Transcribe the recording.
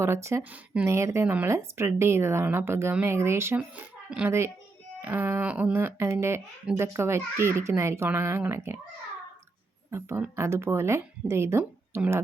കുറച്ച് നേരത്തെ നമ്മൾ സ്പ്രെഡ് ചെയ്തതാണ്. അപ്പോൾ ഗം ഏകദേശം അത് ഒന്ന് അതിന്റെ ഇതൊക്കെ വറ്റിയിരിക്കുന്നതായിരിക്കും ഉണങ്ങാൻ കണക്കിന്. അപ്പം അതുപോലെ ഇതും നമ്മൾ.